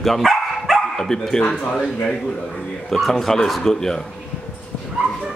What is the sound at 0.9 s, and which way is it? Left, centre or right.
Speech, centre.